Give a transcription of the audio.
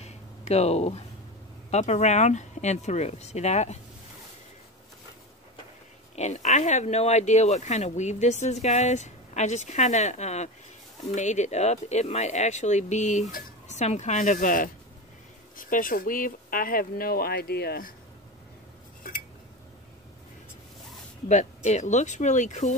Go up around and through. See that? And I have no idea what kind of weave this is, guys. I just kind of made it up. It might actually be some kind of a special weave. I have no idea. But it looks really cool.